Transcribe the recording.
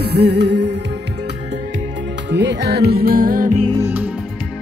Ke arus lagi.